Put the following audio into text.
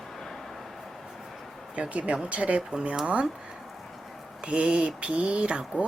여기 명찰에 보면 대비라고